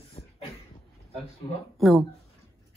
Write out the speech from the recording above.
No.